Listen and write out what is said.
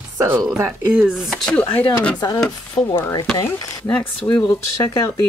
So that is 2 items out of 4, I think. Next, we will check out the